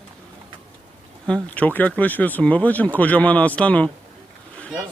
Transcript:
Ha, çok yaklaşıyorsun babacığım. Kocaman aslan o.